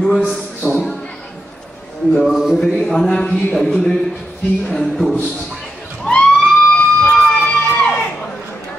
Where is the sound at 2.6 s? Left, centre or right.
Centre.